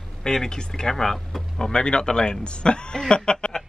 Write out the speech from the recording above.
Are you going to kiss the camera? Or maybe not the lens.